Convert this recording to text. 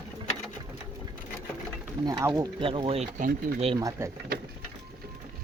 ને આવો કેરો હોય. Thank you, જય માતાજી.